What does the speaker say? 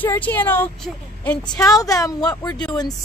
To our channel and tell them what we're doing.